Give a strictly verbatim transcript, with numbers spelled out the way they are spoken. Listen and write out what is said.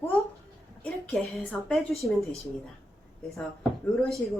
이렇게 해서 빼주시면 되십니다. 그래서 이런 식으로.